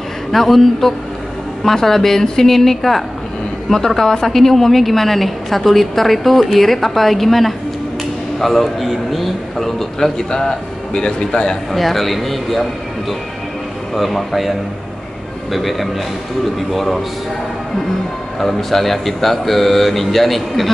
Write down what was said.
Nah, untuk masalah bensin ini Kak, motor Kawasaki ini umumnya gimana nih? 1 liter itu irit apa gimana? Kalau untuk trail kita beda cerita ya. Kalau trail ini dia untuk pemakaian BBM-nya itu lebih boros. Kalau misalnya kita ke Ninja nih, ke